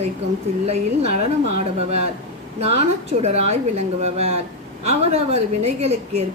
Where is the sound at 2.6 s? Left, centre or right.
Right.